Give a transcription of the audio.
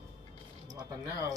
Atan na.